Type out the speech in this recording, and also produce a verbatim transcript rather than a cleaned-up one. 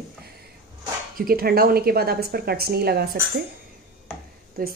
क्योंकि ठंडा होने के बाद आप इस पर कट्स नहीं लगा सकते। तो इस